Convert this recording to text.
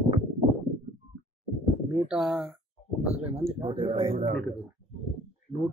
140 మంది.